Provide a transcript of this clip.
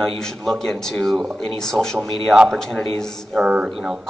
You should look into any social media opportunities or, you know,